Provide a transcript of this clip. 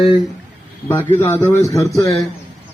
बाकीचा अदरवाईज खर्च आहे.